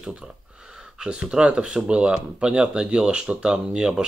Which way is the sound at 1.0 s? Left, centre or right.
Centre.